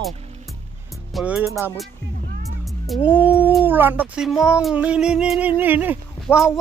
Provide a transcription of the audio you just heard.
មើលយើងដើរមើលអូឡានដឹកស៊ីម៉ងនេះនេះនេះនេះនេះវ៉ាវ។